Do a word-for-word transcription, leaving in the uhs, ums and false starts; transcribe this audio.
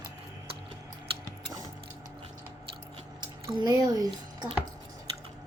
동네에 있을까?